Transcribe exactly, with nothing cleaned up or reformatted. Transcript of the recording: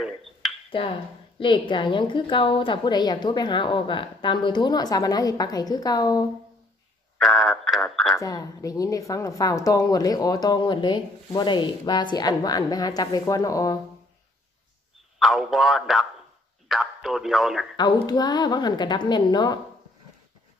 จ้าเลขก็ยังคือเก่าถ้าผู้ใดอยากโทรไปหาออกอะตามเบอร์โทรเนาะสาบานาสิปักให้คือเก่า ครับครับครับ จ้าได้ยินได้ฟังแล้วฟ้าวตองวดเลยอ๋อตองวดเลยบ่ได้ว่าสิอั้นบ่อั้นไปหาจับไว้ก่อนเนาะอ เอาบ่ดับ ดับตัวเดียวน่ะ เอาตัววังหันก็ดับแม่นเนาะ